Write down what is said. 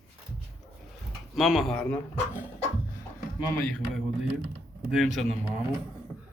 Мама гарна. Мама їх вигодує. Дивимося на маму.